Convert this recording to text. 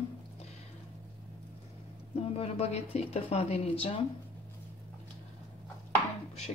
Ben böyle bageti ilk defa deneyeceğim. Evet, bu şekilde.